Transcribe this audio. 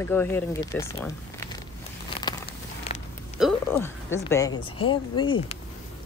Go ahead and get this one. Ooh, this bag is heavy.